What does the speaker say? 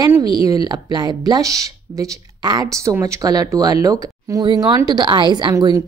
Then we will apply blush, which adds so much color to our look. Moving on to the eyes, I'm going